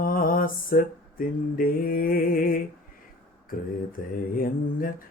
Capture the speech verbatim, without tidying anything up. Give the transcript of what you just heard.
വിശ്വാസത്തിന്റെ ഹൃദയങ്ങൾ.